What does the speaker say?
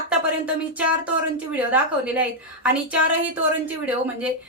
आतापर्यंत मी 4 तोरणचे व्हिडिओ दाखवलेले आहेत आणि चारही तोरणचे व्हिडिओ म्हणजे.